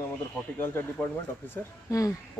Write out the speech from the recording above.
আমাদের horticulture department অফিসের।